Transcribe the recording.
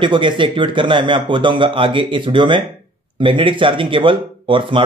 को कैसे एक्टिवेट करना है मैं आपको बताऊंगा आगे इस वीडियो में। Magnetic charging cable और स्मार्ट।